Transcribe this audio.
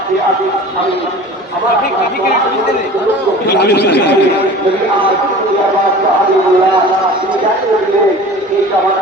আমি আমার।